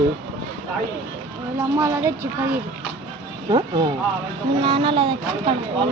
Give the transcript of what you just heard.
వాళ్ళ అమ్మ వాళ్ళదే చిప్పగిరి. ఆ? ఆ. మీ నాన్న వాళ్ళది ఇక్కడ.